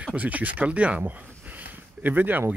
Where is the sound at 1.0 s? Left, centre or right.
Right.